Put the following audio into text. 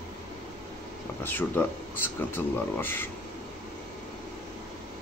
Fakat şurada sıkıntılılar var.